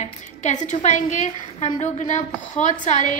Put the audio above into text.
कैसे छुपाएंगे हम लोग ना, बहुत सारे।